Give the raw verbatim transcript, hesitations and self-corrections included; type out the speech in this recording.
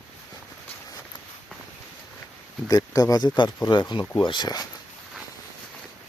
দেড়টা বাজে, তারপরে এখনো কুয়াশা।